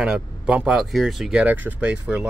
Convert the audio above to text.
Kind of bump out here so you got extra space for a